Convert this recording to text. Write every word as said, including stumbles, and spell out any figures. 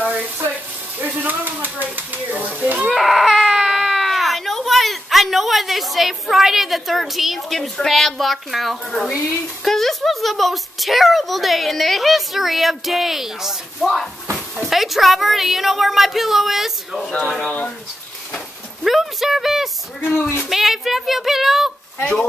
It's like, there's another one like right here. Yeah! I know why I know why they say Friday the thirteenth gives bad luck now. We? Because this was the most terrible day in the history of days. What? Hey Trevor, do you know where my pillow is? No, I don't. Room service! We're gonna leave. May I fluff your pillow? Hey.